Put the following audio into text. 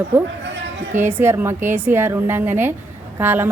కేసీఆర్, మా కేసీఆర్ ఉండంగానే కాలం.